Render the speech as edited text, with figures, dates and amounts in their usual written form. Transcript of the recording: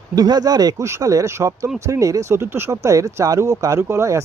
2021 সালের সপ্তম শ্রেণীর চতুর্থ সপ্তাহের চারু ও কারুকলা।